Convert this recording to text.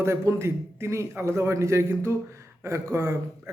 পন্থী, তিনি আলাদাভাবে নিজের কিন্তু।